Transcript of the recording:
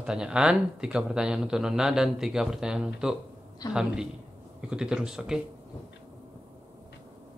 Pertanyaan, 3 pertanyaan untuk Nona dan 3 pertanyaan untuk Hamdi. Ikuti terus, oke?